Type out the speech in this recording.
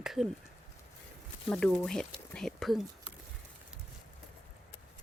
ขึ้น มาดูเห็ดผึ้ง